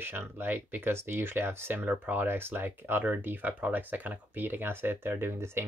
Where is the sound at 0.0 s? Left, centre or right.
Right.